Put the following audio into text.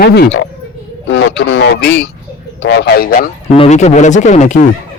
নবী? নতুন নবী তোমার ভাইজান। নবীকে বলেছে কেউ নাকি?